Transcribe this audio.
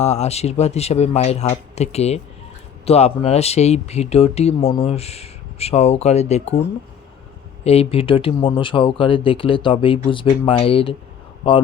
আশীর্বাদ হিসাবে মায়ের হাত থেকে। তো আপনারা সেই ভিডিওটি মন সহকারে দেখুন। এই ভিডিওটি মনো সহকারে দেখলে তবেই বুঝবেন মায়ের।